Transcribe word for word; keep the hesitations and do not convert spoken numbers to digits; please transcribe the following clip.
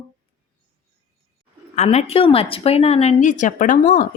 అన్నట్లు మర్చిపోయినానండి చెప్పడము.